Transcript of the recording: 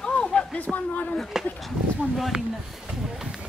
Oh, what? There's one right on the quick. There's one right in the corner.